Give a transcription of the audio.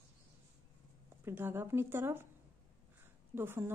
फिर धागा अपनी तरफ, दो फंदों।